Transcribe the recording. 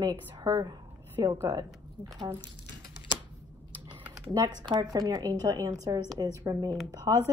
Makes her feel good. Okay. Next card from your angel answers is remain positive.